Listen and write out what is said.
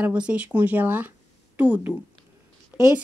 Para vocês congelar tudo. Esse